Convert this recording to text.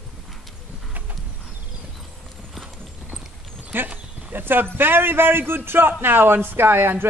Yeah, that's a very, very good trot now on Sky Andrea.